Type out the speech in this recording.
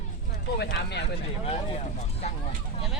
โทรไปถามแม่เพิ่นดิ จังวะ